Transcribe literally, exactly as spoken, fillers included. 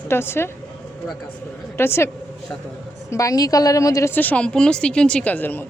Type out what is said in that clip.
এটা হচ্ছে পুরা কাজ করা। এটা হচ্ছে সাত বাঙ্গি কালারের মধ্যে, এটা হচ্ছে সম্পূর্ণ সিকুয়েন্সি কাজের মধ্যে।